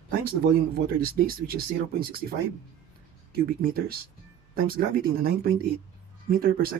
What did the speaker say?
Times the volume of water displaced, which is 0.65 cubic meters, times gravity na 9.8 meter per second.